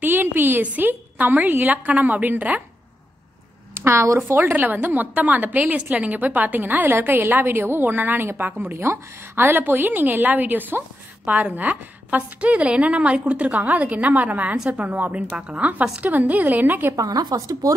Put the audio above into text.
TNPSC Tamil இலக்கணம் அப்படின்ற ஒரு ஃபோல்டரில் வந்து மொத்தமாக அந்த பிளேலிஸ்ட்டில் நீங்கள் போய் பார்த்தீங்கன்னா இதில் இருக்க எல்லா வீடியோவும் ஒன்றா நீங்கள் பார்க்க முடியும். அதில் போய் நீங்கள் எல்லா வீடியோஸும் பாருங்கள். ஃபஸ்ட்டு இதில் என்னென்ன மாதிரி கொடுத்துருக்காங்க, அதுக்கு என்ன மாதிரி நம்ம ஆன்சர் பண்ணுவோம் அப்படின்னு பார்க்கலாம். ஃபஸ்ட்டு வந்து இதில் என்ன கேட்பாங்கன்னா, ஃபஸ்ட்டு